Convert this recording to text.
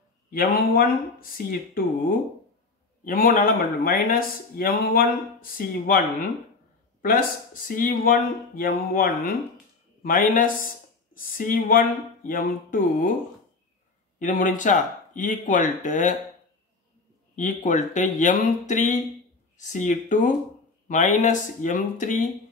M1 C2 M1 minus M1 C1 plus C1 M1 minus C1 M2. இது முடிஞ்சா? Equal to M3 C2 minus M3.